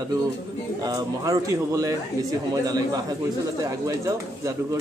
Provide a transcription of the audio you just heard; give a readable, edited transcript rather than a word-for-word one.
মহাৰথী হ'বলৈ বেছি সময় নালাগিব। আশা কৰিছোঁ যাতে আগুৱাই যাওক যাদুকৰ।